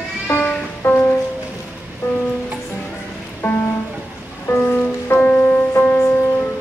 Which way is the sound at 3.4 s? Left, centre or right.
Left.